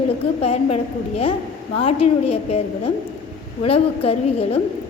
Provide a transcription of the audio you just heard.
பயன்படக்கூடிய மாட்டினுடைய பெயர்களும் உழவு கருவிகளும்.